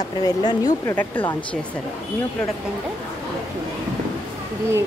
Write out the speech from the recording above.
టప్పర్వేర్లో new product launch చేశారు. New product అంటే ఇది.